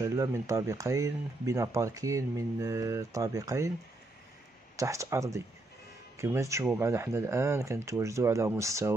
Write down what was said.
من طابقين، بنا parking من طابقين تحت أرضي. كما تشوفوا معنا حنا الآن كنتواجدوا على مستوى.